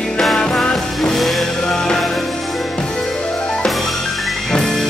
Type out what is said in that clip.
Piedras.